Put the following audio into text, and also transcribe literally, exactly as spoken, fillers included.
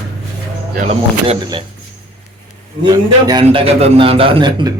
ഇയാളെ മൂഞ്ച കണ്ടില്ലേ? നിന്റെ ഞണ്ടൊക്കെ തിന്നാണ്ടാ ഞണ്ട്.